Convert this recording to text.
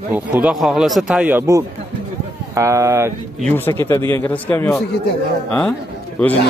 Xudo xohlasa tayyor. Bu yuvsa ketadigan kraskami yo? Yuvsa ketadi. Ha? O'zini.